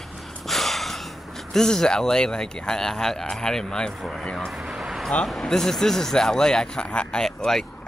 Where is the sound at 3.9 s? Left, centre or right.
Centre.